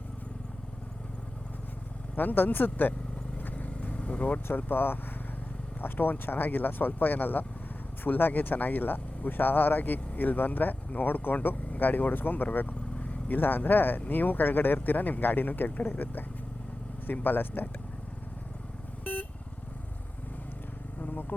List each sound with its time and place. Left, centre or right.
2.1 s speech: left
3.3 s vehicle: left
4.4 s speech: left
21.0 s vehicle: left